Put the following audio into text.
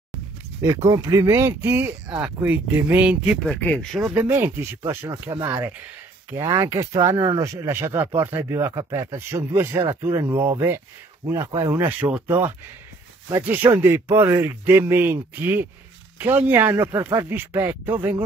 E complimenti a quei dementi, perché sono dementi si possono chiamare, che anche sto anno hanno lasciato la porta del bivacco aperta. Ci sono due serrature nuove, una qua e una sotto, ma ci sono dei poveri dementi che ogni anno per far dispetto vengono.